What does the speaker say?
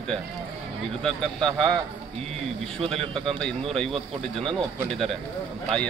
ಇರ್ತಕ್ಕಂತಹ ಈ ವಿಶ್ವದಲ್ಲಿರ್ತಕ್ಕಂಥ 250 ಕೋಟಿ ಜನನೂ ಒಪ್ಕೊಂಡಿದ್ದಾರೆ ನಮ್ಮ ತಾಯಿ.